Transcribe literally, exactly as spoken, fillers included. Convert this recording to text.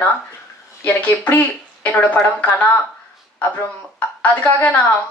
எனக்கு எப்படி என்னோட படம் கனா, அப்புறம் அதுக்காக நான்.